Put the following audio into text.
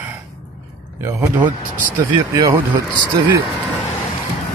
يا هدهد استفيق، يا هدهد استفيق.